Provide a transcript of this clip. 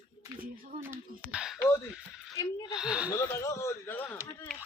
এমনি।